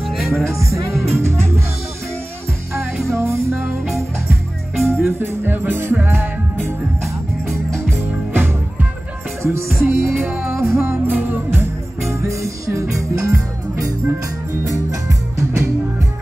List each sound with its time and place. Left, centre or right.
0.0 s music: centre
0.5 s speech: right
1.0 s music: right
2.7 s music: right
4.8 s speech: right
5.9 s music: right
8.3 s music: right
9.4 s music: right
12.1 s music: right
15.0 s music: right